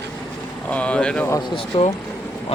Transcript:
এটা অসুস্থ।